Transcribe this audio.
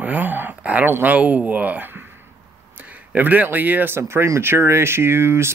Well, I don't know. Evidently, yes, some premature issues,